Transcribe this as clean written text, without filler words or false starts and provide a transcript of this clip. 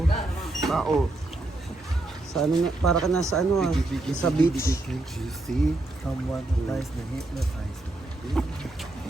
Tao. Sa ano na, para ka nasa ano ah, sa beach. Can't you see? Someone hypnotize the hypnotize.